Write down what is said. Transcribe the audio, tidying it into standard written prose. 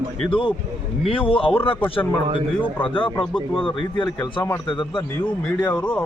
ಇದು ನೀವು ಅವ್ರನ್ನ ಕ್ವಶನ್ ಮಾಡ್ತೀವಿ. ನೀವು ಪ್ರಜಾಪ್ರಭುತ್ವದ ರೀತಿಯಲ್ಲಿ ಕೆಲಸ ಮಾಡ್ತಾ ಇದ್ದಂತ ನೀವು ಮೀಡಿಯಾ ಅವರು.